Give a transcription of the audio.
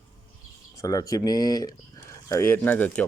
สำหรับคลิปนี้ LS น่าจะจบ